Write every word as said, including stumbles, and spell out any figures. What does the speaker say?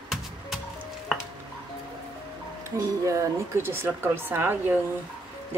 ហើយនេះគឺជាស្លឹកក្រូចសើចយើង។